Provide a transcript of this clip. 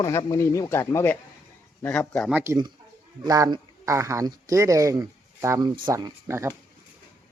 นะครับมื้อนี้มีโอกาสมาแวะ นะครับก็มากิน ร้านอาหารเจ๊แดงตามสั่งนะครับ